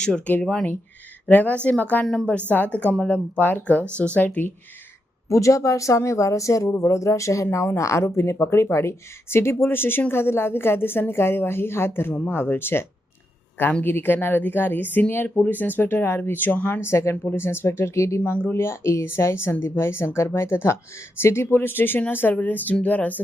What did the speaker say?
કિશોર કેલવાણી, રહેવાસી મકાન number 7, Kamalam park society, પૂજા park સામે, વારસિયા રોડ, વડોદરા શહેર નાઓના આરોપીને પકડી પાડી city police station ખાતે લાવી કાયદેસરની કાર્યવાહી હાથ ધરવામાં આવેલ છે. કામગીરી કરનાર અધિકારી senior police inspector RV Chauhan, second police inspector KD Mangroliya, ASI સંદીપભાઈ શંકરભાઈ તથા સિટી પોલીસ સ્ટેશનના સર્વેલન્સ ટીમ દ્વારા.